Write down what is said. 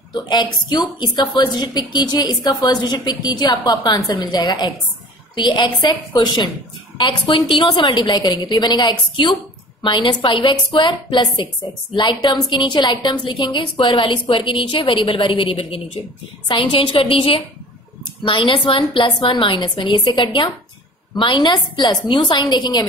तो x cube, इसका first digit pick कीजिए, इसका first digit pick कीजिए, आपको आपका आंसर मिल जाएगा x। तो ये x है क्वेश्चन, x को इन तीनों से मल्टीप्लाई करेंगे तो ये बनेगा x cube minus 5x square plus 6x। Like terms के नीचे लाइक टर्म्स लिखेंगे, स्क्वायर वाली स्क्वायर के नीचे, वेरिएबल वाली वेरिएबल के नीचे। साइन चेंज कर दीजिए, -1 +1 -1, ये इससे कट गया, minus plus new sign देखेंगे।